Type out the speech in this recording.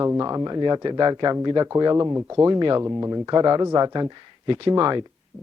Ameliyat ederken vida koyalım mı koymayalım mı'nın kararı zaten hekime ait.